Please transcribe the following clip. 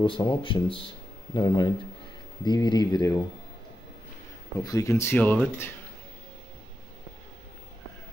Some options. Never mind. DVD video. Hopefully you can see all of it.